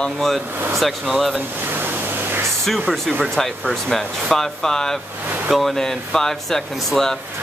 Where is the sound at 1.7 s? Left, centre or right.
Right.